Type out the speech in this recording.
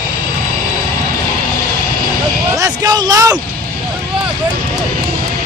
Let's go, Low!